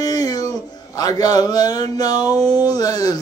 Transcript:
I gotta let her know that it's